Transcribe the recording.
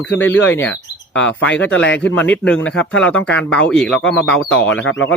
ขึ้นเรื่อยๆเนี่ย ไฟก็จะแรงขึ้นมานิดนึงนะครับ ถ้าเราต้องการเบาอีกเราก็มาเบาต่อนะครับเราก็